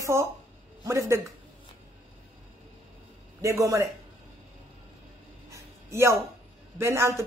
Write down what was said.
Foo ma def dëgg, déggoo ma de. Yow benn.